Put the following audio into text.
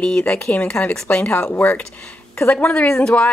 That came and kind of explained how it worked. Because like one of the reasons why